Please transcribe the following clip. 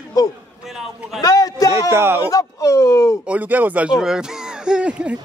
Oh. Beta. Beta. Oh. Oluki kozala joueur.